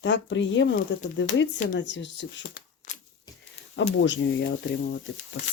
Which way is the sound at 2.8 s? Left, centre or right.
Left.